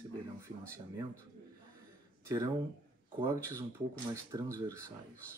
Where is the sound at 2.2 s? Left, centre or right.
Centre.